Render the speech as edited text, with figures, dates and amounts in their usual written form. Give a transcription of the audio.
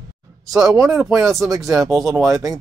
So I wanted to point out some examples on why I think